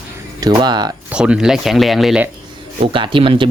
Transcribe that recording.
ถือว่าทนและแข็งแรงเลยแหละ โอกาสที่มันจะ